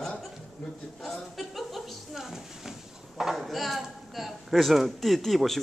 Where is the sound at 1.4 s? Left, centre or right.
Centre.